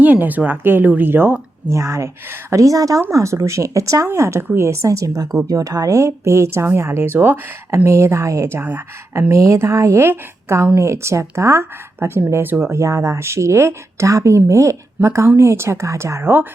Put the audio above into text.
မြင့်တယ်ဆိုတာကယ်လိုရီတော့များတယ်။အဒီစာကြောင်းမှာဆိုလို့ရှိရင်အကြောင်းအရာတစ်ခုရဲ့ဆန့်ကျင်ဘက်ကိုပြောထားတယ်။ဘယ်အကြောင်းအရာလဲဆိုတော့အမဲသားရဲ့အကြောင်းအရာ။အမဲသားရဲ့ကောင်းတဲ့အချက်ကဘာဖြစ်မလဲဆိုတော့အရသာရှိတယ်။ဒါပေမဲ့မကောင်းတဲ့အချက်ကကြတော့